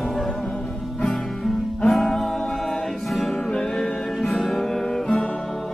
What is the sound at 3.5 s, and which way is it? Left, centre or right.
Music, centre.